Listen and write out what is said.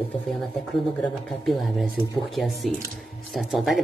Eu tô fazendo até cronograma capilar, Brasil, porque assim, a situação tá grave.